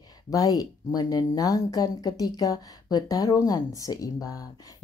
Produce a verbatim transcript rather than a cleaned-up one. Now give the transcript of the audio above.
Baik menenangkan ketika pertarungan seimbang.